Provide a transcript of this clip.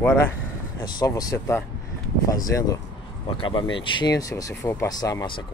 Agora é só você tá fazendo o acabamentinho. Se você for passar a massa.